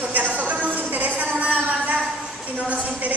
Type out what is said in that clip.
Porque a nosotros nos interesa no nada más dar, sino nos interesa.